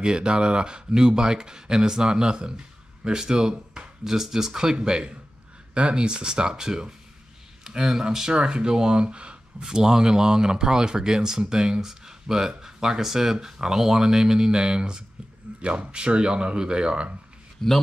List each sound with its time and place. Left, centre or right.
0.0 s speech: right
4.7 s speech: right
7.7 s a sound: centre
8.4 s speech: right
9.0 s speech: right
9.7 s speech: right
15.5 s a sound: right
15.9 s speech: right
17.6 s a man's voice: centre